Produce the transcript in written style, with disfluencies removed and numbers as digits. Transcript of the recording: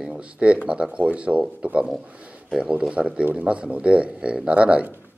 をして、また後遺症とかも報道されておりますので、ならない。